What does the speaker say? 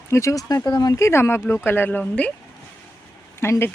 మీరు చూస్తున్నారు కదా, మనకి రమా బ్లూ కలర్లో ఉంది. అండ్.